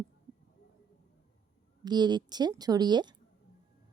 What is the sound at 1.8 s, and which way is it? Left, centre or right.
A woman's voice, centre.